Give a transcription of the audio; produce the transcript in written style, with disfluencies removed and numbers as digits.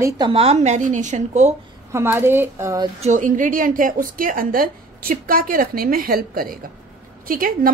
तमाम मैरिनेशन को हमारे जो इंग्रेडिएंट है उसके अंदर चिपका के रखने में हेल्प करेगा, ठीक है।